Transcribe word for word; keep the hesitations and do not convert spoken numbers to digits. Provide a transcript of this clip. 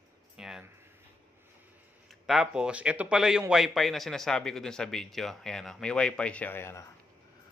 Yan. Tapos, ito pala yung wifi na sinasabi ko dun sa video. Ayan o, may wifi siya. Ayan o.